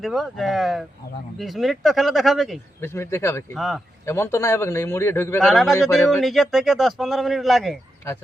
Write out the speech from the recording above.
দিব যে 20 মিনিট তো খেলা দেখাবে কি? 20 মিনিট দেখাবে কি? হ্যাঁ। এমন তো না হবে না এই মুড়িয়ে ঢুকবে। কাড়াটা যদি নিজের থেকে 10-15 মিনিট লাগে। আচ্ছা।